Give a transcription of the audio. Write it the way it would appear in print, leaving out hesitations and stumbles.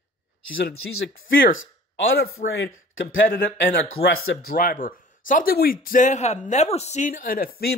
She's a fierce, unafraid, competitive, and aggressive driver. Something we have never seen in a female.